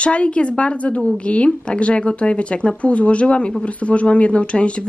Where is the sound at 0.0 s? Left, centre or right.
Left.